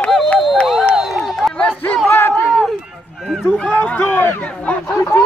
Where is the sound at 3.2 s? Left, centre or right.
Centre.